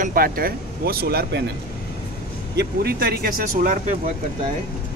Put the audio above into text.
Part है वो solar panel. ये पूरी तरीके से सोलार पे वर्क करता है।